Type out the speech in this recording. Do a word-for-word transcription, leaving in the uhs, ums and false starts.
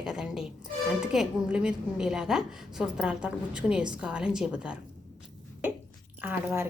కదండి. అందుకే గుండెల మీద కుండీలాగా సూత్రాలతో గుచ్చుకుని వేసుకోవాలని చెబుతారు ఆడవారికి.